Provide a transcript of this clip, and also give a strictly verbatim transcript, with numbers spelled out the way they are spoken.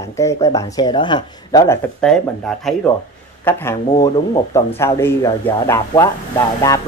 Cái cái bàn xe đó ha. Đó là thực tế mình đã thấy rồi. Khách hàng mua đúng một tuần sau đi rồi vợ đạp quá, đạp.